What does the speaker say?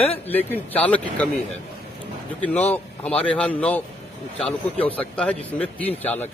लेकिन चालक की कमी है, जो कि हमारे यहाँ 9 चालकों की आवश्यकता है, जिसमें 3 चालक।